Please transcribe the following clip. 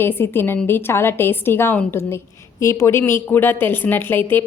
చేసి తినండి, చాలా టేస్టీగా ఉంటుంది. ఈ పొడి మీకు కూడా తెలిసినట్లయితే.